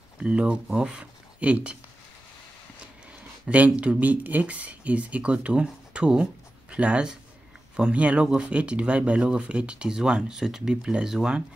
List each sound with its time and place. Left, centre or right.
0.2 s speech: centre
2.8 s speech: right